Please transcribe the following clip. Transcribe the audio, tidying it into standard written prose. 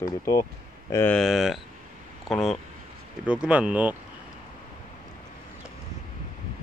ると、この6番の。